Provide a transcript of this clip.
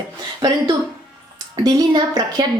પરંતુ દિલ્હીના પ્રખ્યાત.